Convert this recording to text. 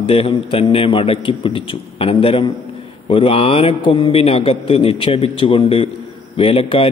അദ്ദേഹം തന്നെ മടക്കി പിടിച്ചു. അനന്തരം ഒരു ആനക്കൊമ്പിനകത്ത് നിക്ഷേപിച്ചുകൊണ്ട് വേലക്കാരി.